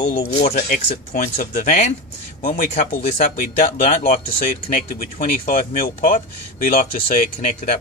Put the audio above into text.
All the water exit points of the van. When we couple this up, we don't like to see it connected with 25mm pipe. We like to see it connected up.